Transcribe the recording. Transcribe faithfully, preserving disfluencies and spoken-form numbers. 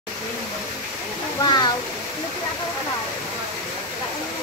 Wow. Look at that.